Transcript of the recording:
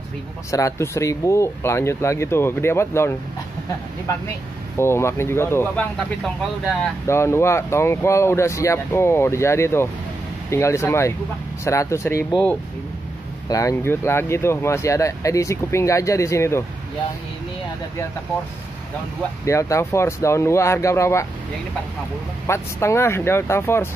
100.000. Lanjut lagi tuh, gede banget daun. Ini Magni. Oh, Magni juga tuh. Daun 2, Bang, tapi tongkol udah. Daun 2, tongkol udah siap. Oh, udah jadi tuh. Tinggal disemai. 100.000. Lanjut lagi tuh, masih ada edisi kuping gajah di sini tuh. Yang ini ada Delta Force daun 2. Delta Force daun 2 harga berapa? Yang ini 450, Bang. 4,5 Delta Force.